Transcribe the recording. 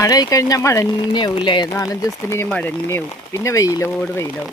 മഴ ആയി കഴിഞ്ഞാൽ മഴ തന്നെയാവൂലേ? 4-5 ദിവസത്തിന് ഇനി മഴ തന്നെയാവും. പിന്നെ വെയിലോട് വെയിലാവും.